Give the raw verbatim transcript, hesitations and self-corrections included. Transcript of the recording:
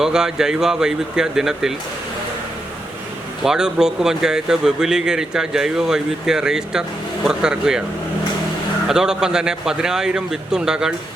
ലോക ജൈവ വൈവിധ്യ ദിനത്തിൽ വാഴൂർ ബ്ലോക്ക് പഞ്ചായത്ത് വിപുലീകരിച്ച ജൈവ വൈവിധ്യ രജിസ്റ്റർ പുറത്തിറക്കുകയാണ്. അതോടൊപ്പം തന്നെ പതിനായിരം വിത്തുണ്ടകൾ.